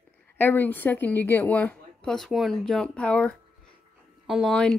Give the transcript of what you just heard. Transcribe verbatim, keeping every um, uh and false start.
Every second you get one plus one jump power online.